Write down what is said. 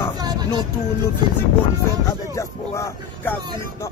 Nou tou, nou tou di bòn fèt avèk dyaspora k ap viv nan.